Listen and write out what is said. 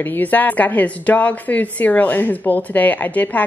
To use that. He's got his dog food cereal in his bowl today. I did pack